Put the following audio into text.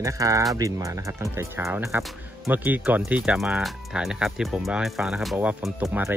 นะครับรินมานะครับตั้งแต่เช้านะครับ เมื่อกี้ก่อนที่จะมาถ่ายนะครับ ที่ผมเล่าให้ฟังนะครับบอกว่าฝนตกมาแ